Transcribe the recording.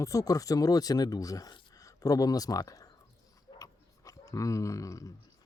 Ну, цукор в цьому році не дуже. Пробуємо на смак.